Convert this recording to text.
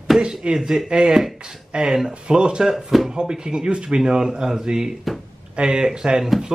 This is the AXN Floater from Hobbyking. It used to be known as the AXN